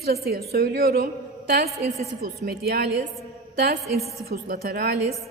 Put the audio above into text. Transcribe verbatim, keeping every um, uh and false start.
Sırasıyla söylüyorum. Dens incisivus medialis, dens incisivus lateralis,